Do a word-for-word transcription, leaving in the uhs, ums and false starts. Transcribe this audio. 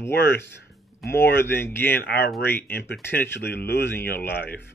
Worth more than getting irate and potentially losing your life.